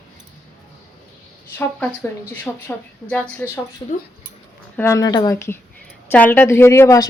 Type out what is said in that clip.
সব কাজ করে নিয়েছি, সব সব যা ছিল সব, শুধু রান্নাটা বাকি। চালটা ধুয়ে দিয়ে বাসন।